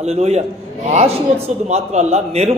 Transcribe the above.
Alleluia. ಆಶೀರ್ವದಿಸೋದು ಮಾತ್ರ ಅಲ್ಲ, ನೆರವು.